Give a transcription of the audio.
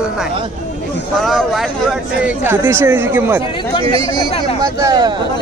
नाही, मला वाईट वाटते. किती शेळीची किंमत? शेळीची किंमत.